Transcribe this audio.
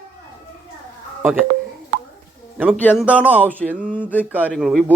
Okay, നമുക്ക് എന്താണോ ആവശ്യം, എന്ത് കാര്യങ്ങളും ഈ.